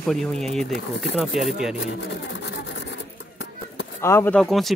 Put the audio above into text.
पड़ी हुई हैं, ये देखो कितना प्यारी प्यारी हैं। आप बताओ कौन सी।